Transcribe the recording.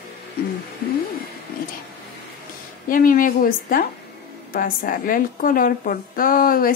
Miren. Y a mí me gusta pasarle el color por todo.